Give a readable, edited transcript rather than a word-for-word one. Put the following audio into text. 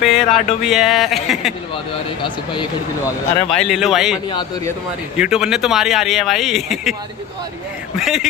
पे राडो भी है। दिलवा दो यार एक आसिफ भाई, एक दिलवा दो। अरे भाई ले लो भाई। आ तो रही है तुम्हारी यूट्यूब ने तुम्हारी आ रही है भाई। तुम्हारी भी तो आ रही है। मेरी।